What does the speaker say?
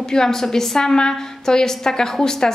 Kupiłam sobie sama, to jest taka chusta.